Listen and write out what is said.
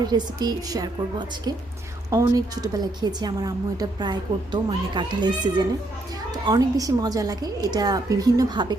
Recipe share করব আজকে। অনেক ছোটোবেলায় খেয়েছি, আমার আম্মু এটা প্রায় করতো, মানে কাঁঠালের সিজনে। তো অনেক বেশি মজা লাগে। এটা বিভিন্নভাবে।